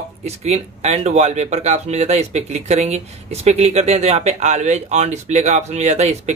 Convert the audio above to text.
Screen and wallpaper का option मिल जाता है, इस पर क्लिक करेंगे। इस पर क्लिक करते हैं तो यहाँ पे always on display का ऑप्शन मिल जाता है, इस पर।